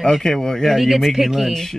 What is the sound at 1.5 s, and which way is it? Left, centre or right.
Speech, centre.